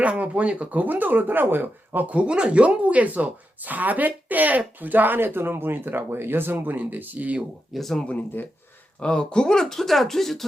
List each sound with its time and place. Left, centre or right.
0.0 s speech: right
2.1 s speech: right
7.7 s speech: centre
9.0 s speech: centre